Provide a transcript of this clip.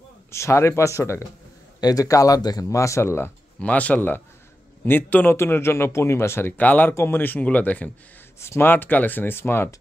550 টাকা। এই যে কালার দেখেন, মাশাল্লাহ মাশাল্লাহ, নিত্য নতুনের জন্য পূর্ণিমা শাড়ি। কালার কম্বিনেশনগুলো দেখেন, smart collection, smart.